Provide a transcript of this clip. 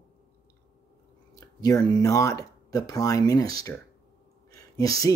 You're not the Prime Minister. You see,